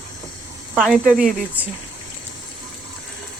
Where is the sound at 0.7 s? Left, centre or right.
Centre.